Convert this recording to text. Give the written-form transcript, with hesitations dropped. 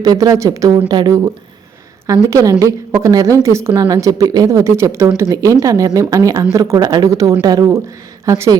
పెద్దరాజు చెప్తూ ఉంటాడు. అందుకేనండి ఒక నిర్ణయం తీసుకున్నానని చెప్పి వేదవతి చెప్తూ ఉంటుంది. ఏంటి ఆ నిర్ణయం అని అందరూ కూడా అడుగుతూ ఉంటారు. అక్షయ్.